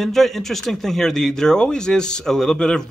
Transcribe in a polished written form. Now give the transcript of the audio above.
Interesting thing here, there always is a little bit of